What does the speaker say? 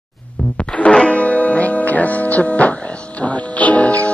Make us depressed or just.